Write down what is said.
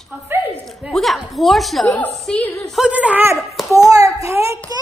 Her face is the best. We got Portia. You see this? Who just had 4 pancakes?